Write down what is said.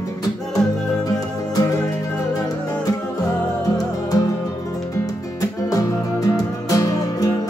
La la la la la la la la la.